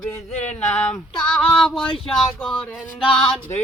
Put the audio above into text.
নবীজির নাম। টাকা পয়সা করেন দান।